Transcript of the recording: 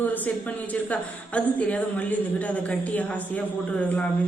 ஒரு செட் பண்ணி வச்சிருக்கா. அது தெரியாத மல்லி இருந்துக்கிட்டு அதை கட்டி ஆசையாக ஃபோட்டோ எடுக்கலாம் அப்படின்னு.